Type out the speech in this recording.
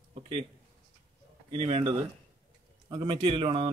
Okay, ഇനി വേണ്ടത് നമുക്ക് മെറ്റീരിയൽ വേണമെന്നുണ്ടെങ്കിൽ.